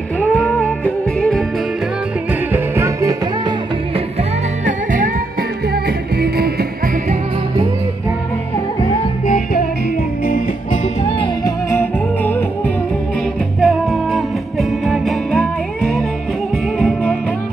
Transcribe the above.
Untuk hidupku nanti. Aku tak bisa menahan langkah kakimu, aku tak bisa menahan kepergianmu. Aku tak perlu dengan yang lain untuk hidupku nanti.